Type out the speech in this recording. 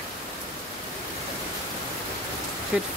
Good.